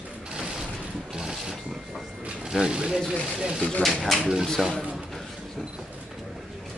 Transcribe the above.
He's looking very ripped. He's very happy with himself.